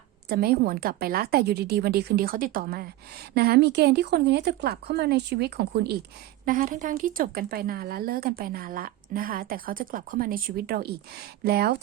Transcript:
จะไม่หวนกลับไปละ แต่อยู่ดีๆวันดีคืนดีเขาติดต่อมานะคะ มีเกณฑ์ที่คนคนนี้จะกลับเข้ามาในชีวิตของคุณอีกนะคะ ทั้งๆที่จบกันไปนานละเลิกกันไปนานละนะคะ แต่เขาจะกลับเข้ามาในชีวิตเราอีก แล้ว